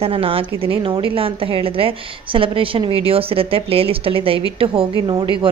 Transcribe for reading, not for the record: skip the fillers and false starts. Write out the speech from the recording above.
ನಾನು ಹಾಕಿದ್ದೀನಿ. ನೋಡಿಲ್ಲ ಅಂತ ಹೇಳಿದ್ರೆ ಸೆಲೆಬ್ರೇಷನ್ ವೀಡಿಯೋಸ್ ಇರುತ್ತೆ ಪ್ಲೇಲಿಸ್ಟಲ್ಲಿ, ದಯವಿಟ್ಟು ಹೋಗಿ ನೋಡಿ.